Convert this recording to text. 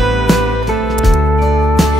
(no speech)